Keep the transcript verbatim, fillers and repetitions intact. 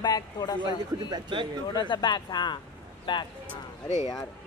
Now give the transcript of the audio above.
Back थोड़ा सा, खुद बैक, थोड़ा सा बैक, हाँ बैक, हाँ। अरे यार।